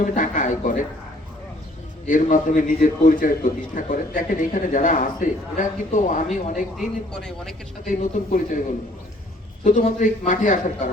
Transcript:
টাকা আয় করেন, এর মাধ্যমে নিজের পরিচয় প্রতিষ্ঠা করেন। দেখেন এখানে যারা আছে এরা কিন্তু আমি অনেক দিন পরে অনেকের সাথে নতুন পরিচয় হলো, শুধুমাত্র এই মাঠে আসার কারণে।